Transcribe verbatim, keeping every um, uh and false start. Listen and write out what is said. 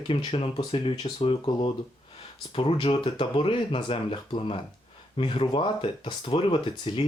Таким чином посилюючи свою колоду, споруджувати табори на землях племен, мігрувати та створювати цілі.